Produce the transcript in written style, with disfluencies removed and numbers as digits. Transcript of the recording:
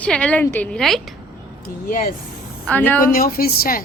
છે એલએન્ડટીની, right? Yes. અને નિકુંજની office છે.